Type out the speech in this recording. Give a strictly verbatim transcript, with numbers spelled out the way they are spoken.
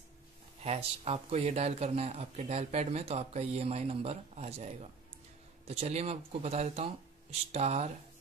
Hash आपको ये dial करना है आपके डायल पैड में, तो आपका E M I number आ जाएगा। तो चलिए मैं आपको बता देता हूँ, स्टार।